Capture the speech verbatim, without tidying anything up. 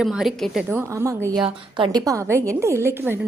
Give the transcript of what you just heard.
மாதிரி கேட்டதும், ஆமாங்க ஐயா, கண்டிப்பாக அவள் எந்த எல்லைக்கு வேணும்.